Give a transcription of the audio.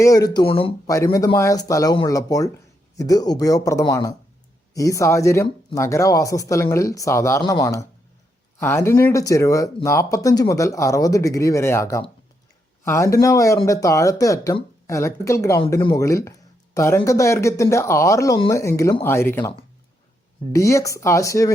ഒരു തൂണും പരിമിതമായ സ്ഥലവുമുള്ളപ്പോൾ ഇത് ഉപയോഗപ്രദമാണ്. ഈ സാഹചര്യം നഗരവാസസ്ഥലങ്ങളിൽ സാധാരണമാണ്. ആന്റിനയുടെ ചെരിവ് 45 മുതൽ 60 ഡിഗ്രി വരെയാകാം. ആന്റിന വയറിന്റെ താഴത്തെ അറ്റം ഇലക്ട്രിക്കൽ ഗ്രൗണ്ടിന് മുകളിൽ തരംഗദൈർഘ്യത്തിന്റെ 1/6 എങ്കിലും ആയിരിക്കണം. DX.